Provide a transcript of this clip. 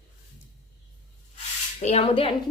तर यामध्ये आणखी.